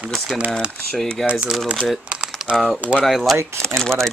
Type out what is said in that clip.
I'm just gonna show you guys a little bit what I like and what I